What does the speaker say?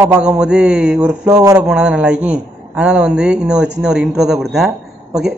பார்க்கும்போது ஒரு ஃப்ளோவோட போனால் தான் நல்லா இருக்கும். அதனால் வந்து இந்த ஒரு சின்ன ஒரு இன்ட்ரோ தான் கொடுத்தேன். ஓகே.